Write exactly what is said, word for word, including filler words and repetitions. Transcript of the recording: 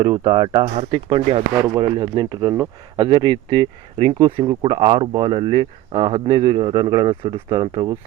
ಉರಿಯೂತ ಆಟ. ಹಾರ್ದಿಕ್ ಪಾಂಡ್ಯ ಹದಿನಾರು ಬಾಲಲ್ಲಿ ಹದಿನೆಂಟು ರನ್ನು. ಅದೇ ರೀತಿ ರಿಂಕು ಸಿಂಗು ಕೂಡ ಆರು ಬಾಲಲ್ಲಿ ಹದಿನೈದು ರನ್ಗಳನ್ನು ಸಿಡಿಸ್ತಾರಂತ.